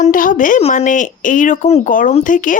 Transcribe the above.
ঠান্ডা হবে, মানে এই রকম গরম থেকে।